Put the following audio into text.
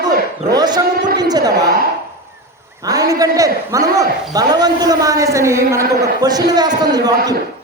రోషము పుట్టించదవా? ఆయన కంటే మనము బలవంతుల మానేసని మనకు ఒక క్వశ్చన్ వేస్తుంది ఈ వాక్యం.